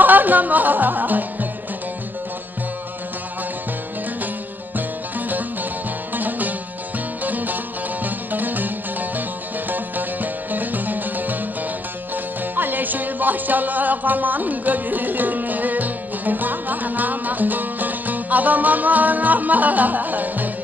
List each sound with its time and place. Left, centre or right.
0.0 s music: right
6.1 s music: right
12.5 s music: right